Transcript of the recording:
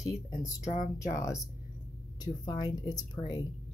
Teeth and strong jaws to find its prey.